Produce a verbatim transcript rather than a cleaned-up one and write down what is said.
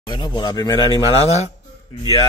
Bueno, pues la primera animalada ya.